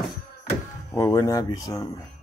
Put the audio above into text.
Boy, wouldn't that be something?